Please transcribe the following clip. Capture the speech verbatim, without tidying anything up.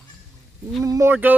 More goat.